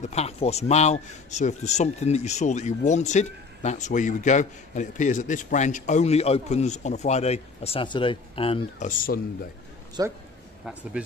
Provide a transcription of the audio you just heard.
The Paphos Mall. So if there's something that you saw that you wanted, that's where you would go. And it appears that this branch only opens on a Friday, a Saturday and a Sunday. So that's the business.